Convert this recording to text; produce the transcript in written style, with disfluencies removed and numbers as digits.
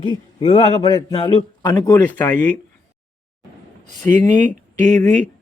వివాహ ప్రయత్నాలు అనుకూలిస్తాయి. సినీ, టీవీ.